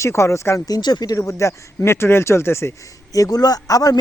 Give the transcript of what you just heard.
খরচ, কারণ 300 ফিটের উপর দিয়ে মেট্রো রেল চলতেছে। এগুলো আবার।